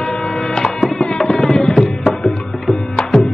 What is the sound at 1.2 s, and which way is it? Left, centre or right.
Music, centre.